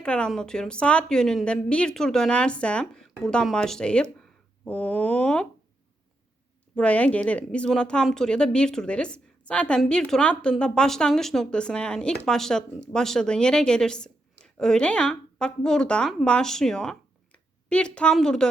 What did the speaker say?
Tekrar anlatıyorum. Saat yönünde bir tur dönersem buradan başlayıp hop buraya gelirim. Biz buna tam tur ya da bir tur deriz. Zaten bir tur attığında başlangıç noktasına, yani ilk başladığın yere gelirsin. Öyle ya. Bak buradan başlıyor. Bir tam tur.